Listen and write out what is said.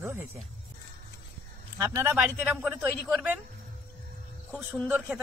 হয়েছে। আপনারা বাড়িতে এরকম করে তৈরি করবেন, খুব সুন্দর খেতে।